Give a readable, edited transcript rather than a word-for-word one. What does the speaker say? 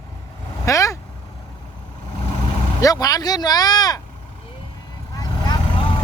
ฮะ ยกผานขึ้นวะ